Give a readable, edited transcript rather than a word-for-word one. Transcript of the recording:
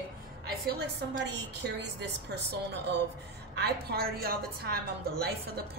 I feel like somebody carries this persona of, I party all the time, I'm the life of the party.